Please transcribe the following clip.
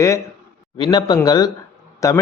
விண்ணப்பங்கள்.